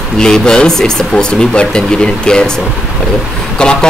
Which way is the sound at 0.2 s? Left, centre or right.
Centre.